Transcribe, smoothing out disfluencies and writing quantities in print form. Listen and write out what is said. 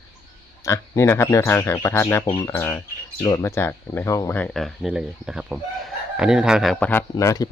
อ่ะนี่นะครับแนวทางหางประทัดนะผม โหลดมาจากในห้องมาให้นี่เลยนะครับผม อันนี้แนวทางหางประทัดนะที่